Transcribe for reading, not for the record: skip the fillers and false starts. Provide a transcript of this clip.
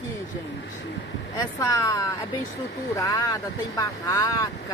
Aqui, gente. Essa é bem estruturada, tem barraca.